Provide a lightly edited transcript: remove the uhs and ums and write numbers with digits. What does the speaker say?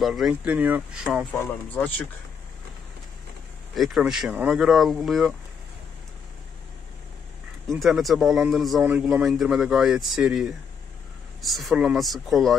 Renkleniyor. Şu an farlarımız açık. Ekran ışığını ona göre algılıyor. İnternete bağlandığınız zaman uygulama indirmede gayet seri. Sıfırlaması kolay.